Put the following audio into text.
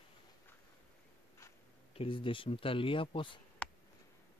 30 Liepos.